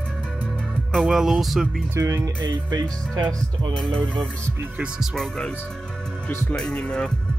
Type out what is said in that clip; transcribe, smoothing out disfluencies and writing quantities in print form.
I will also be doing a bass test on a load of other speakers as well, guys. Just letting you know.